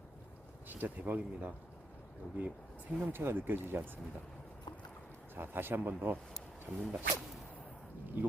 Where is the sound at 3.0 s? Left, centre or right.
Right.